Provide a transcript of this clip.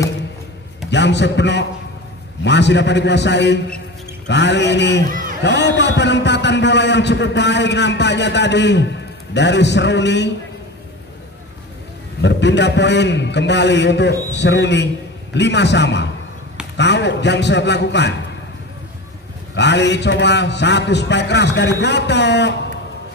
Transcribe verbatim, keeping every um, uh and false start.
Jamset Penok masih dapat dikuasai. Kali ini coba penempatan bola yang cukup baik nampaknya tadi dari Seruni. Berpindah poin kembali untuk Seruni, lima sama. Kau Jamset lakukan. Kali ini coba satu spike keras dari Goto.